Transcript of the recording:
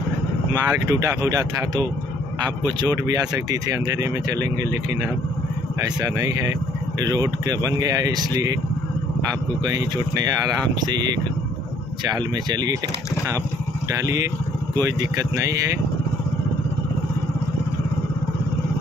मार्ग टूटा फूटा था तो आपको चोट भी आ सकती थी, अंधेरे में चलेंगे, लेकिन अब ऐसा नहीं है, रोड के बन गया है, इसलिए आपको कहीं चोट नहीं है। आराम से एक चाल में चलिए, आप टहलिए, कोई दिक्कत नहीं है।